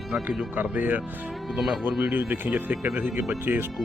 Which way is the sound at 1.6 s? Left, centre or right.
Centre.